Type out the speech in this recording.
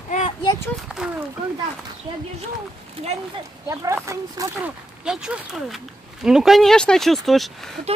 Я чувствую, когда я бежу, я просто не смотрю. Я чувствую. Ну, конечно, чувствуешь.